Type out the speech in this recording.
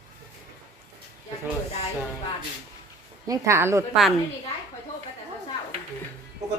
อยากเปิดได้ปั่น ยังถ่ารถปั่น นี่ได้คอยโทษไปแต่เช้าๆ ปก